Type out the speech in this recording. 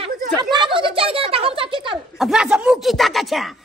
बाबूजी चल गेल त हम सब की करू? अपना सब मुंह की ताकै छै।